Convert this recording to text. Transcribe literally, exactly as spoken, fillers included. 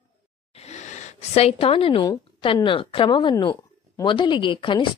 ಸೈತಾನನು ತನ್ನ ಕ್ರಮವನ್ನು ಮೊದಲಿಗೆ ಕನಿಷ್ಠ.